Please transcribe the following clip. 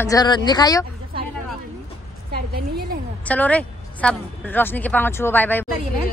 जरूर दिखाइयो। चलो रे सब रोशनी के पाँव छुओ, बाय बाय।